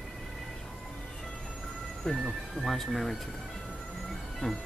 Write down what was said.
不用，我还是慢慢去的。嗯。